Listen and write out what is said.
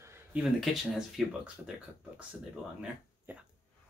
Even the kitchen has a few books, but they're cookbooks, so they belong there. Yeah.